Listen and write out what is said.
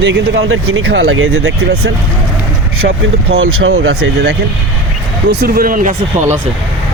কিন্তু আমাদের কিনে খাওয়া লাগে। এই যে দেখতে পাচ্ছেন সব কিন্তু ফল সহ গাছে, এই যে দেখেন প্রচুর পরিমাণ গাছে ফল আছে।